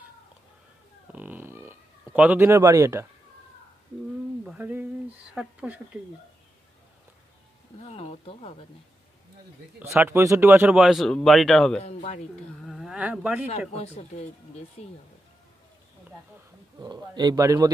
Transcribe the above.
কতদিনের বাড়ি এটা? বাড়ি 60-65 দিন। না না, অত হবে না। 60-65 বছর বয়স বাড়িটা হবে। বাড়িটা। হ্যাঁ, বাড়িটা 60-65 বেশি হবে। এই বাড়ির মধ্যে।